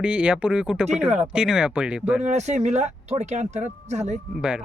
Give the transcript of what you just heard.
यापूर्वी कुठं कुठं? तीन वेळा. तीन वेळा पडली. दोन वेळा सेमीला थोडक्या अंतरात झालंय. बर.